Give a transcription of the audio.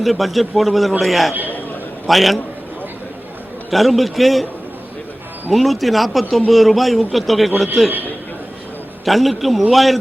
Budget போடுவதனுடைய பயன் கரும்புக்கு 349 ரூபாய் ஊக்கத்தொகை கொடுத்து டன்னுக்கு 3000.